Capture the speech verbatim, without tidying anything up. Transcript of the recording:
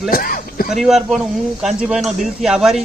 એટલે ફરીવાર પણ હું કાનજીભાઈનો દિલથી આભારી.